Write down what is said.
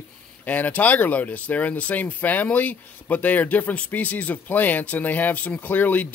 and a tiger lotus. They're in the same family, but they are different species of plants, and they have some clearly